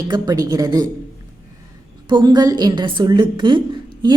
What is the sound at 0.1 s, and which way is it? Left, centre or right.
Speech, centre.